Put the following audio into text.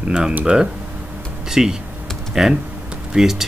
Number 3 and paste.